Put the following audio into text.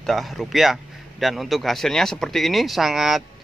Rupiah. Dan untuk hasilnya seperti ini, sangat